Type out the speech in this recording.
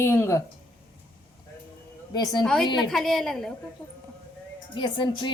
हिंग, बेसन पीठ. अहो, इथनं खाली यायला लागलं. बेसन पीठ.